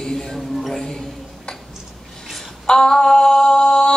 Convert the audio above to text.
And break.